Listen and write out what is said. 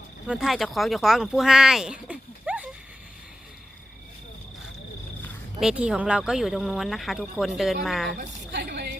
คนไทยเจ้าของเจ้าของผู้ให้ เวทีของเราก็อยู่ตรงนู้นนะคะ ทุกคนเดินมา ใช่ไหม